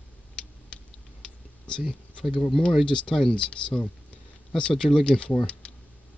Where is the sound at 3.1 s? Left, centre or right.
Centre.